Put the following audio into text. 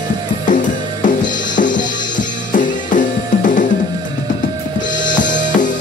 (no speech)